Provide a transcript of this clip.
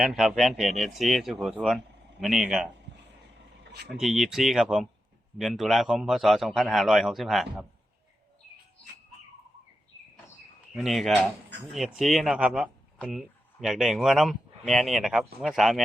นคลับแฟนเพจ FC สุโขทวนมื้อนี้ก็ วันที่24ครับผม เดือนตุลาคมพศ2565ครับ มื้อนี้ก็มี FC เนาะครับเนาะเพิ่นอยากได้งัวนำแม่นี่นะครับงัวสาวแม่